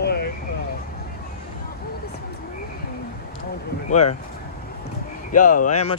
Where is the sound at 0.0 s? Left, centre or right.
Left.